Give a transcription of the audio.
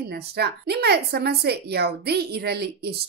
ನಷ್ಟ. ನಿಮ್ಮ ಸಮಸ್ಯೆ ಯಾವುದೇ ಇರಲಿ,